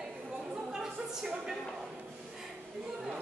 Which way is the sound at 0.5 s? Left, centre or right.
Centre.